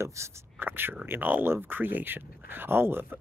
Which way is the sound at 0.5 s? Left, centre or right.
Right.